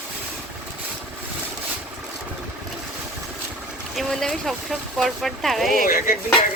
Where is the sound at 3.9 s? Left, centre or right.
Centre.